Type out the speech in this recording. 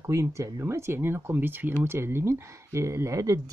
تقويم التعلمات يعني نقوم بتفيئ المتعلمين العدد.